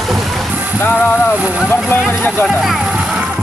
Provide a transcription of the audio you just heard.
দাঁড়া দাঁড়া, ওভারফ্লো হয়ে বেরিয়ে যাক জলটা।